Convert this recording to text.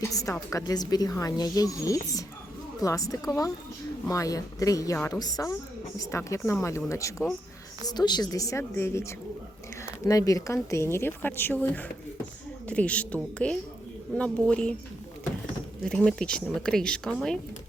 Підставка для зберігання яєць пластикова, має три яруса, ось так, як на малюночку, 169. Набір контейнерів харчових, 3 штуки в наборі з герметичними кришками.